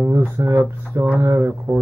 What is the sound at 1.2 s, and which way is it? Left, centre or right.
Speech, right.